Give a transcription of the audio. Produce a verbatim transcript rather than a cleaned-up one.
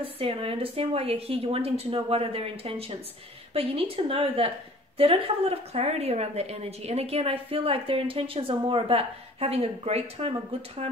Understand, I understand why you're here. You're wanting to know what are their intentions. But you need to know that they don't have a lot of clarity around their energy. And again, I feel like their intentions are more about having a great time, a good time.